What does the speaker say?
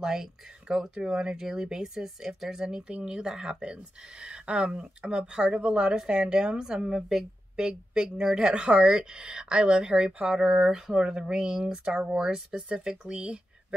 Like go through on a daily basis if there's anything new that happens. I'm a part of a lot of fandoms. I'm a big, big, big nerd at heart. I love Harry Potter, Lord of the Rings, Star Wars specifically.